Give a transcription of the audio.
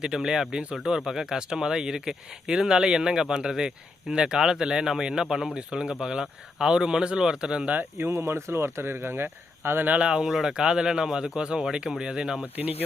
திட்டம்லே அப்படின்னு சொல்லிட்டு ஒரு பக்கம் கஷ்டமாக தான் இருக்குது. இருந்தாலும் என்னங்க பண்ணுறது, இந்த காலத்தில் நம்ம என்ன பண்ண முடியும் சொல்லுங்கள் பார்க்கலாம். அவர் மனசில் ஒருத்தர் இருந்தால் இவங்க மனசில் ஒருத்தர் இருக்காங்க. அதனால் அவங்களோட காதலை நாம் அதுக்கோசம் உடைக்க முடியாது. நம்ம திணிக்கும்.